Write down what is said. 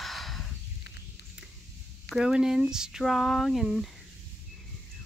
Growing in strong and